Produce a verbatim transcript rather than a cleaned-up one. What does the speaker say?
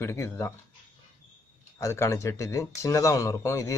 ஸ்பீடுக்கு இதுதான் அதுக்கான ஜெட். இது சின்னதாக ஒன்று இருக்கும். இது.